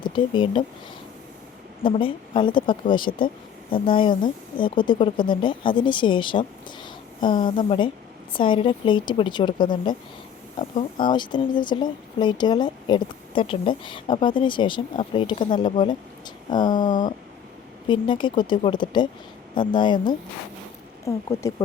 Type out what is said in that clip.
കൊടുത്തിട്ട് വീണ്ടും നമ്മുടെ വലത് പക്ക് വശത്ത് നന്നായി ഒന്ന് കുത്തി കൊടുക്കുന്നുണ്ട്. അതിന് ശേഷം നമ്മുടെ സാരിയുടെ പ്ലേറ്റ് പിടിച്ചു കൊടുക്കുന്നുണ്ട്. അപ്പോൾ ആവശ്യത്തിനനുസരിച്ചുള്ള പ്ലേറ്റുകൾ എടുത്തിട്ടുണ്ട്. അപ്പോൾ അതിന് ശേഷം ആ പ്ലേറ്റൊക്കെ നല്ലപോലെ പിന്നൊക്കെ കുത്തി കൊടുത്തിട്ട് നന്നായി ഒന്ന് കുത്തി.